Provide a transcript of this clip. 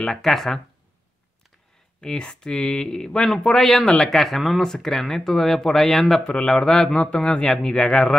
La caja. Bueno, por ahí anda la caja, ¿no? No se crean, ¿eh? Todavía por ahí anda, pero la verdad no tengo ganas ni de agarrar.